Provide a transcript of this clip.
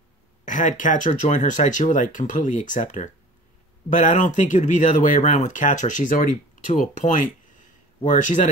Had Catra join her side, she would like completely accept her. But I don't think it would be the other way around with Catra. She's already to a point where she's not